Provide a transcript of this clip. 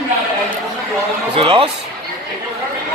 Is it us?